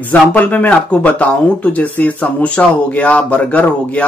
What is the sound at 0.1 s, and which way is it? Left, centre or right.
Speech, left.